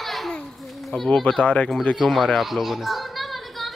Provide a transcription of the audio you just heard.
अब वो बता रहा है कि मुझे क्यों मारा है आप लोगों ने।